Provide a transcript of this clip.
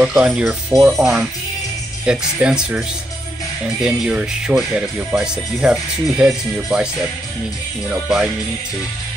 Work on your forearm extensors and then your short head of your bicep. You have two heads in your bicep, you know, bi meaning two.